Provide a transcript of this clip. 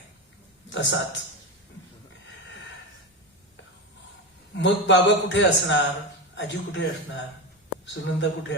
तसाच. मग बाबा कुठे असणार, आजी कुठे असणार, सुनंदा कुठे?